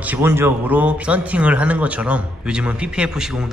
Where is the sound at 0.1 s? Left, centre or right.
Centre.